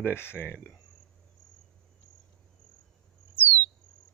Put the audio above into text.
Descendo.